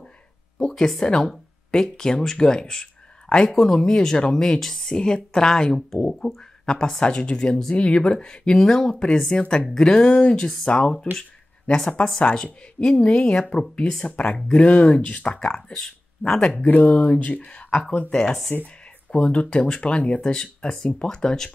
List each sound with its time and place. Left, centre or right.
0.6 s speech: centre
8.9 s speech: left
9.8 s speech: centre
12.1 s speech: centre
14.1 s speech: left
16.6 s speech: left
18.1 s speech: centre
19.1 s speech: left